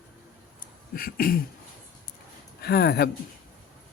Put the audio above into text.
5ครับ